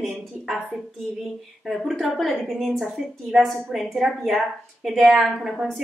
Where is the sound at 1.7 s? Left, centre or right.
Centre.